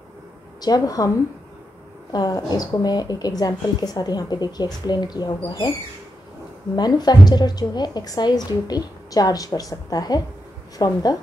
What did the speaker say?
जब हम इसको मैं एक एग्जांपल के साथ यहाँ पे देखिए एक्सप्लेन किया हुआ है। मैन्युफैक्चरर जो है excise duty charge कर सकता है फ्रॉम the